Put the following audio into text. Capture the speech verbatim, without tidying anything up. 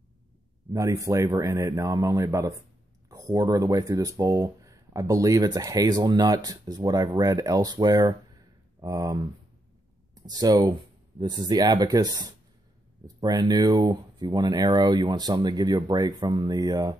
Nutty flavor in it. Now I'm only about a quarter of the way through this bowl. I believe it's a hazelnut is what I've read elsewhere. Um, so this is the Abacus. It's brand new. If you want an arrow, you want something to give you a break from the uh,